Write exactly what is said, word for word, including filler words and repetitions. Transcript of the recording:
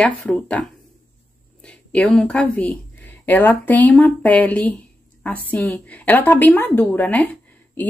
A fruta. Eu nunca vi. Ela tem uma pele assim, ela tá bem madura, né? E